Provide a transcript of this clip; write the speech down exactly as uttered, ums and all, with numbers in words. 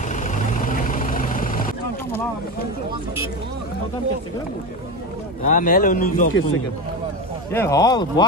Ha, mayli, uni yuz olib. Э, ал.